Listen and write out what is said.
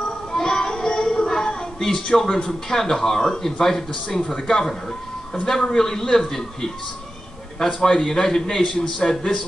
These children from Kandahar, invited to sing for the governor, have never really lived in peace. That's why the United Nations said this